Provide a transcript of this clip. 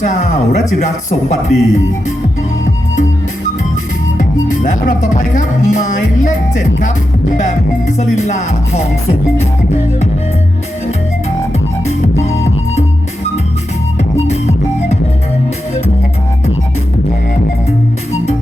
เจ้ารจิรัตน์สมบัติดี และลำดับต่อไปครับ หมายเลข7ครับ แบมสลินลาทองสุข